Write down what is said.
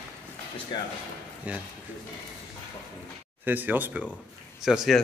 Just go out this way. Yeah. Here's the hospital. So yeah.